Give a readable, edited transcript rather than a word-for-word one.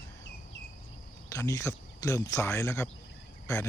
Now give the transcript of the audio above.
ตอนนี้ก็เริ่มสายแล้วครับ8